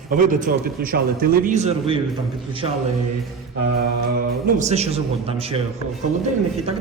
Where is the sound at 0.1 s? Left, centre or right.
Right.